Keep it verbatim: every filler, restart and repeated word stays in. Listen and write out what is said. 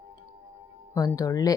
ಒಂದೊಳ್ಳೆ.